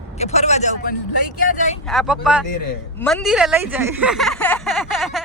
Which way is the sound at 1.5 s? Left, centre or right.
Left.